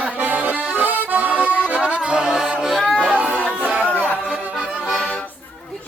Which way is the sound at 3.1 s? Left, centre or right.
Right.